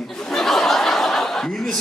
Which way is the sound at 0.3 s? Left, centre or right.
Centre.